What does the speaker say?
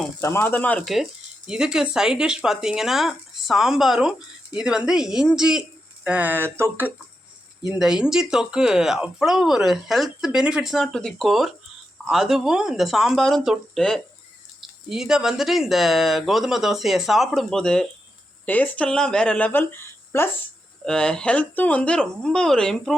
பிரமாதமாக இருக்குது. இதுக்கு சைட் டிஷ் பார்த்தீங்கன்னா சாம்பாரும், இது வந்து இஞ்சி தொக்கு. இந்த இஞ்சி தொக்கு அவ்வளோ ஒரு ஹெல்த் பெனிஃபிட்ஸ் தான் to the core. அதுவும் இந்த சாம்பாரும் தொட்டு இதை வந்துட்டு இந்த கோதுமை தோசையை சாப்பிடும்போது டேஸ்டெல்லாம் வேறு லெவல், ப்ளஸ் ஹெல்த்தும் வந்து ரொம்ப ஒரு இம்ப்ரூவ்.